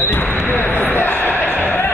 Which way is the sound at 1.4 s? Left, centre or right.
Left.